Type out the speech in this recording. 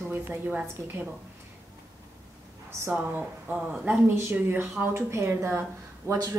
With a USB cable. So let me show you how to pair the Watch.